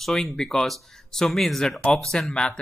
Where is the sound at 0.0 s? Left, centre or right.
Centre.